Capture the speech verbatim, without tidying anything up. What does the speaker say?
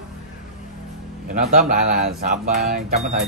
Thì nó tóm lại là sọp trong cái thời.